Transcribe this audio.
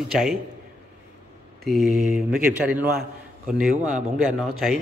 Cháy thì mới kiểm tra đến loa. Còn nếu mà bóng đèn nó cháy.